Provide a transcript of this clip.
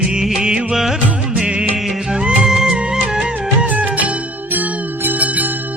நீ வரும் நேரம்.